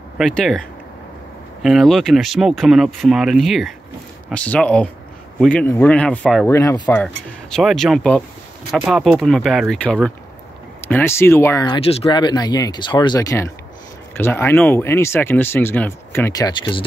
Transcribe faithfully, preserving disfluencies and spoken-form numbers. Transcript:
Right there. And I look and there's smoke coming up from out in here. I says, uh-oh, we're getting, we're gonna have a fire. We're gonna have a fire. So I jump up, I pop open my battery cover, and I see the wire, and I just grab it and I yank as hard as I can. 'Cause I, I know any second this thing's gonna, gonna catch, 'cause it